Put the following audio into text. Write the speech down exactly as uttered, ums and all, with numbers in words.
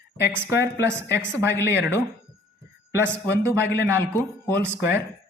X square plus X ಭಾಗಿಲೆ ಎರಡು plus ಒಂದು ಭಾಗಿಲೆ ನಾಲ್ಕು ಹೋಲ್ ಸ್ಕ್ವೇರ್.